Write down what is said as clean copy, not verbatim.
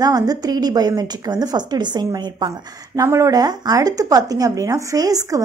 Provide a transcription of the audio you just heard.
தான் வந்து 3D biometric வந்து ஃபஸ்ட்டு டிசைன் பண்ணியிருப்பாங்க. நம்மளோட அடுத்து பார்த்தீங்க அப்படின்னா ஃபேஸ்க்கு.